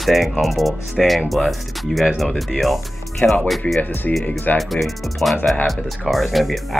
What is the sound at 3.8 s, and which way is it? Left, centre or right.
Speech, left.